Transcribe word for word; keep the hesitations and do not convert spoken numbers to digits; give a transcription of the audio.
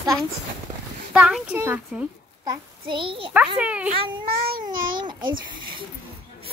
But Thank you, Fatty. Fatty. Fatty! And, and my name is.